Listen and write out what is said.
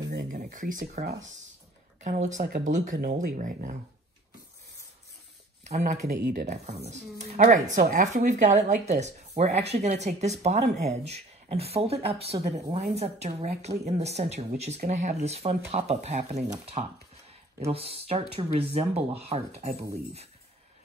And then gonna crease across. Kind of looks like a blue cannoli right now. I'm not gonna eat it, I promise. All right, so after we've got it like this, we're actually gonna take this bottom edge and fold it up so that it lines up directly in the center, which is gonna have this fun pop-up happening up top. It'll start to resemble a heart, I believe.